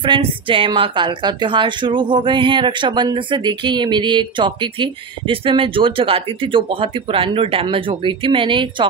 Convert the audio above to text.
Friends, जय माँ कालका। त्यौहार शुरू हो गए हैं रक्षाबंधन से। देखिए, ये मेरी एक चौकी थी जिसपे मैं जोत जगाती थी, जो बहुत ही पुरानी और डैमेज हो गई थी। मैंने एक चौकी